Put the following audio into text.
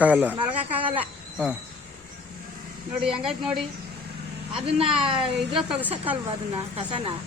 ಆಗಲ್ಲ. ಮಲಗಕ್ಕಾಗಲ್ಲ. ನೋಡಿ ಹೆಂಗೈತ್ ನೋಡಿ. ಅದನ್ನ ಇದ್ರ ತೆಗ್ಸಕ್ಕಲ್ವ ಅದನ್ನ ಕಸನ.